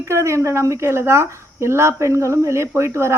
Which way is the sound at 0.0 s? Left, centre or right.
Right.